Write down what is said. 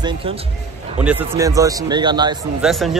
Sehen könnt. Und jetzt sitzen wir in solchen mega nicen Sesseln hier.